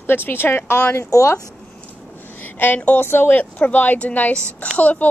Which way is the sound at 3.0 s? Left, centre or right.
Left.